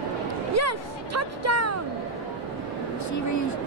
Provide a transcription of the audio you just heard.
Yes! Touchdown! Receiver.